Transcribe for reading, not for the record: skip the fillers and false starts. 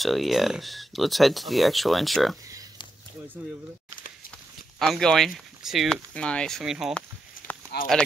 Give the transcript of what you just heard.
So yes, let's head to the actual intro. I'm going to my swimming hole at a